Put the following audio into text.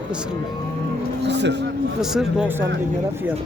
Kısır mı? Kısır. Kısır 90 bin lira fiyat.